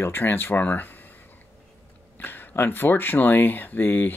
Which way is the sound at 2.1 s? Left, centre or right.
Left.